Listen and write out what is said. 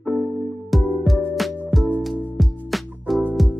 (no speech)